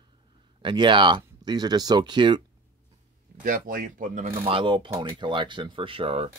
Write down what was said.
And yeah, these are just so cute. Definitely putting them in the My Little Pony collection for sure.